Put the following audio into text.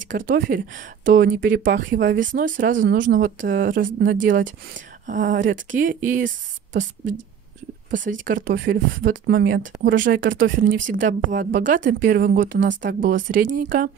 Картофель, то не перепахивая весной, сразу нужно вот наделать рядки и посадить картофель в этот момент. Урожай картофеля не всегда бывает богатым. Первый год у нас так было средненько.